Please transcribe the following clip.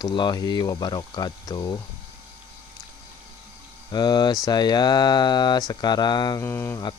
Warahmatullahi wabarakatuh. Saya sekarang.